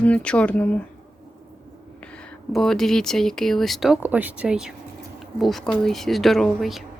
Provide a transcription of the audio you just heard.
Чорному. Бо дивіться, який листок ось цей був колись здоровий.